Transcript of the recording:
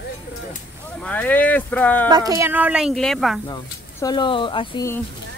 Maestra. Va que ella no habla inglés, va. No. Solo así.